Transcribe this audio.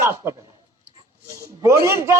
কাজ করবে না। গরিব।